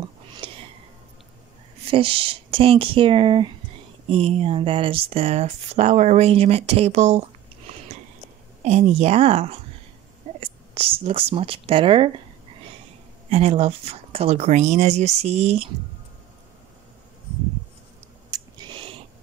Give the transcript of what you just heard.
Fish tank here, and that is the flower arrangement table. And yeah, it just looks much better. And I love color green, as you see.